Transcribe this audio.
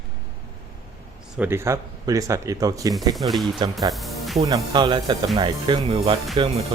สวัสดีครับ บริษัทอิโตคินเทคโนโลยีจำกัด ผู้นำเข้าและจัดจำหน่ายเครื่องมือวัดเครื่องมือท